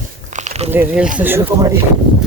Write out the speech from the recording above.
ಇಲ್ಲಿ reels shoot ಮಾಡಿ.